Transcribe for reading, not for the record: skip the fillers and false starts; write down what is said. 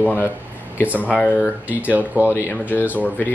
Want to get some higher detailed quality images or video.